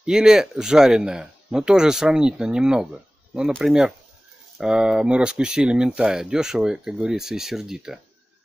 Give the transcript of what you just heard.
Или жареное, но тоже сравнительно немного. Ну, например, мы раскусили минтая. Дешево, как говорится, и сердито.